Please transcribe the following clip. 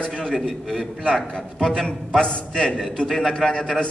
Książkę, plakat, potem pastele, tutaj na ekranie teraz.